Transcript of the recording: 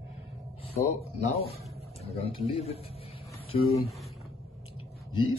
So now I'm going to leave it to yeast.